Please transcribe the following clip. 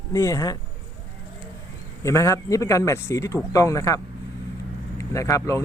นี่ฮะ เห็นไหมครับ นี่เป็นการ match สีที่ถูกต้องนะครับ นะครับลอง